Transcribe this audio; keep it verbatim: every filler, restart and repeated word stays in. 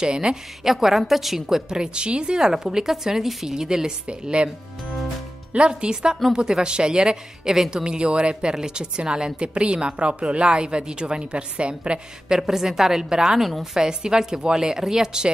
Scene e a quarantacinque precisi dalla pubblicazione di Figli delle Stelle. L'artista non poteva scegliere evento migliore per l'eccezionale anteprima, proprio live di Giovani per Sempre, per presentare il brano in un festival che vuole riaccendere